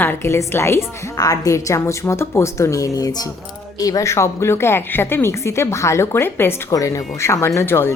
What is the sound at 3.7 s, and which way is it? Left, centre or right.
Speech, left.